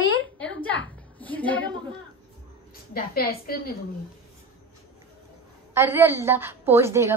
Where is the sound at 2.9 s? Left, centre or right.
Left.